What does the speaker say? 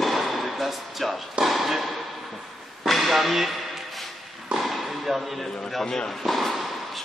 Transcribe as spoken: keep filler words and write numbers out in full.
Je me déplace, tirage. Ok. Et le dernier. Et le dernier, le Il y en a dernier. combien?